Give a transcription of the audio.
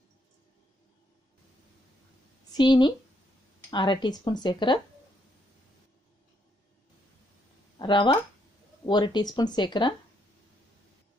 சீனி அரை டீஸ்பூன் சேர்க்குறேன். ரவா 1 டீஸ்பூன் சேர்க்குறேன்.